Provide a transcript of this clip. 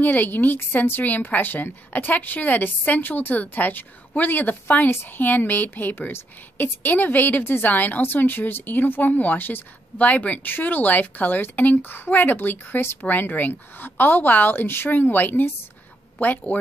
It a unique sensory impression, a texture that is sensual to the touch, worthy of the finest handmade papers. Its innovative design also ensures uniform washes, vibrant, true-to-life colors, and incredibly crisp rendering, all while ensuring whiteness, wet or